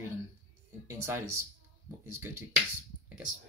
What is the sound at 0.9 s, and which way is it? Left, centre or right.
Speech, centre.